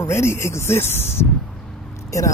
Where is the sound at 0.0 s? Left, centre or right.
Left.